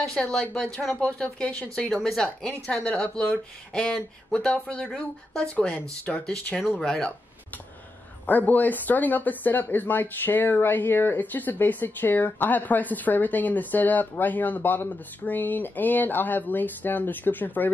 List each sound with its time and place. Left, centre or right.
0.0 s speech: centre
8.3 s speech: left